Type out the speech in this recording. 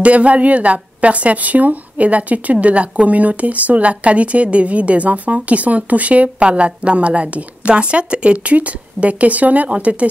D'évaluer la perception et l'attitude de la communauté sur la qualité de vie des enfants qui sont touchés par la maladie. Dans cette étude, des questionnaires ont été